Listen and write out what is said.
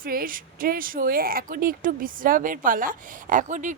Fresh ট্রেশ হয়ে এখন একটু বিশ্রামের পালা। এখন।